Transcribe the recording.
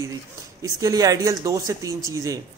इसके लिए आइडियल 2 से 3 चीज़ें।